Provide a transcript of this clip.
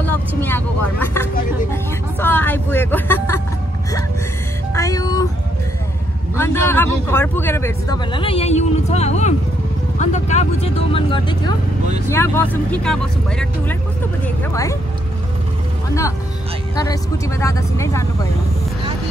लक्ष्मी आएको घरमा स आइपुगेको आयो। अन्त अब घर पुगेर भेट्छु तपाईँहरूलाई ल। यहाँ युनु छ हो। अन्त काबु चाहिँ दोमन गर्दै थियो, यहाँ बसौँ कि कहाँ बसौँ भइरहेको थियो, उसलाई कस्तो पो देख्यो है। अन्त तर स्कुटीमा दादासी नै जानु भयो।